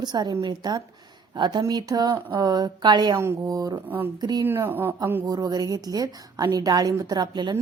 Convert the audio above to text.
सारे मिळतात. आता मी इथं काळे अंगूर, ग्रीन अंगूर वगैरे घेतलेत आणि डाळिंब तर आपल्याला.